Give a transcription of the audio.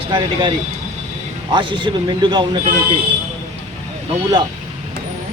కృష్ణారెడ్డి గారి ఆశీస్సులు మెండుగా ఉన్నటువంటి నవ్వుల.